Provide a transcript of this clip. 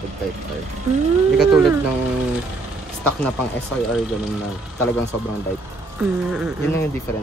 Type R. Hindi katulad ng stock na pang SIR, ganun na talagang sobrang light. Yun lang yung difference.